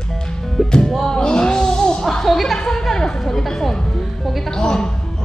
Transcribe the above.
와. 오, 저기 딱 선까지 봤어. 저기 딱 선. 거기 딱 선.